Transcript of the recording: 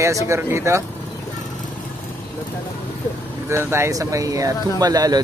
Kaya siguro dito. Dito na tayo sa may Tumalalo.